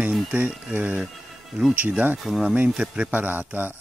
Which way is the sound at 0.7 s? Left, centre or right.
Right.